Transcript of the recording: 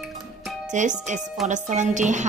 This is for the 70